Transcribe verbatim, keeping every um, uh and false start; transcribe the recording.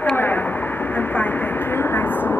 Hello. I'm fine, thank you. Nice to meet